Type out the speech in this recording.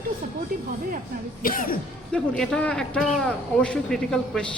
Supportive হবে আপনার? দেখুন, এটা একটা অবশ্যই ক্রিটিক্যাল কোয়েশ্চেন।